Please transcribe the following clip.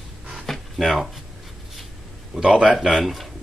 Now, with all that done,